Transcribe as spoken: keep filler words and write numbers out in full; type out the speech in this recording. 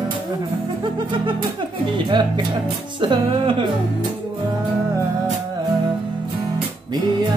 Biarkan semua. Biar.